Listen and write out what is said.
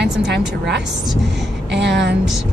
Some time to rest and